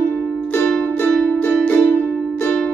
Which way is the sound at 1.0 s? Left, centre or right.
Left.